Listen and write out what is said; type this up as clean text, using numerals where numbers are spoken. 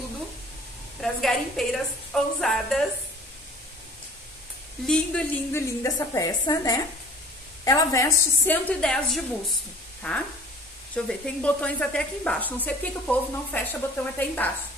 Tudo para as garimpeiras ousadas. Lindo, lindo, linda essa peça, né? Ela veste 110 de busto, tá? Deixa eu ver, tem botões até aqui embaixo. Não sei porque que o povo não fecha botão até embaixo.